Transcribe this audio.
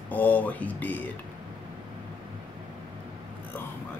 All he did. Oh my